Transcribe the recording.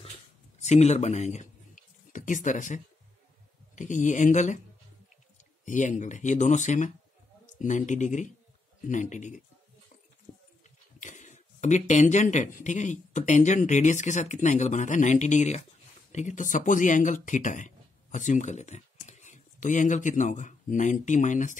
Similar बनाएंगे। तो किस तरह से, ठीक है, ये एंगल है, ये एंगल है, ये दोनों सेम है, 90 डिग्री 90 डिग्री। अब ये टेंजेंट है, ठीक है, तो टेंजेंट रेडियस के साथ कितना एंगल बनाता है, 90 डिग्री का, ठीक है। तो सपोज ये एंगल थीटा है, अज्यूम कर लेते हैं, तो ये एंगल कितना होगा, 90 माइनस।